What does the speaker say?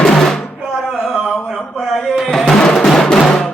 உற்றாரோ உரம்பரையே.